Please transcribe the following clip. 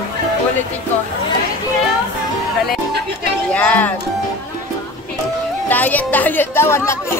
Ulitin ko. Dali. Yan. Diet, diet daw. Ang laki.